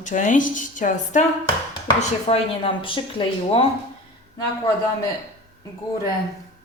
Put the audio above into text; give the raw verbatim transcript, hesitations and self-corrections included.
Część ciasta, żeby się fajnie nam przykleiło. Nakładamy górę.